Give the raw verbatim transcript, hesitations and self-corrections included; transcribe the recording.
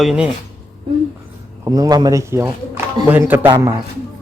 อยู่นี่ ผมนึกว่าไม่ได้เคี้ยวบ่เห็นกระตามหมาก